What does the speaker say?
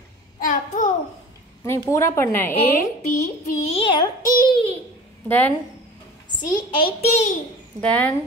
Apple. नहीं, पूरा पढ़ना है। A P P L E. Then C A T. Then.